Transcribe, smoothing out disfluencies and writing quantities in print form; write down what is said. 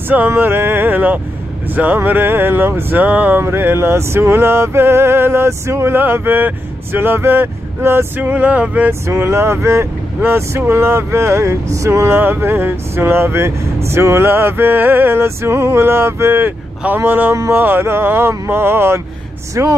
Zamrela, Zamrela, Zamrela, Sulave, la Sulave, Sulave, la Sulave, Sulave, la Sulave, Sulave, Sulave, Sulave, la Sulave, aman aman aman.